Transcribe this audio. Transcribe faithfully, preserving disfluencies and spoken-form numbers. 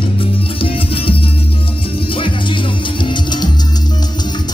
Buena, chino.